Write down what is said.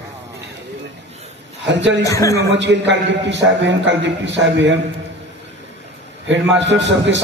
हलचल स्कूल में मच गई, कल डिप्टी साहब हैं, कल डिप्टी साहब हैं। हेडमास्टर सबके।